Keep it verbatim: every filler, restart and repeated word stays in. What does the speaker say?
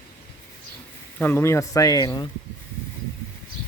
มันบ่มีฮอดแสง